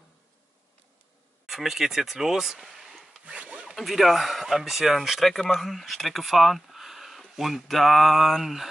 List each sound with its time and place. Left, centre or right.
1.4 s speech: centre
3.3 s rub: right
3.7 s speech: centre